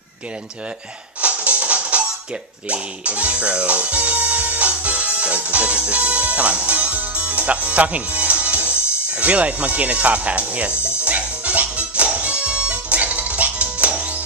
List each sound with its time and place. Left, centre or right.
1.2 s music: right